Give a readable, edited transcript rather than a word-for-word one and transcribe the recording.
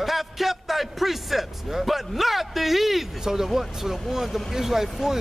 Have kept thy precepts, but not the heathen. So the ones, them Israelite foreigners.